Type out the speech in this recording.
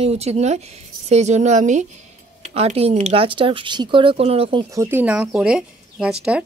উচিত নয়। সেই জন্য আমি 8 ইঞ্চ গাছটার শিকড়ে কোনো রকম ক্ষতি না করে গাছটার।